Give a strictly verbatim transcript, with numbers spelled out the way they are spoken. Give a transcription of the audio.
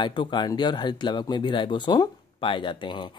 Mitochondria और हरित लवक में भी राइबोसोम पाए जाते हैं।